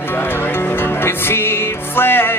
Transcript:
If he'd flag.